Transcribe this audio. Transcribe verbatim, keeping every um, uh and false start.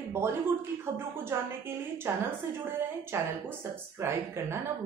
बॉलीवुड की खबरों को जानने के लिए चैनल से जुड़े रहें। चैनल को सब्सक्राइब करना ना भूलें।